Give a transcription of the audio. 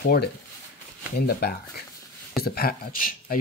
Supported in the back is the patch. I